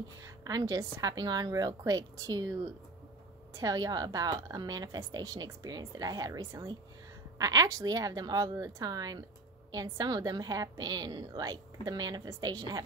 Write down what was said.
I'm just hopping on real quick to tell y'all about a manifestation experience that I had recently. I actually have them all the time, and some of them happen, like the manifestation happens.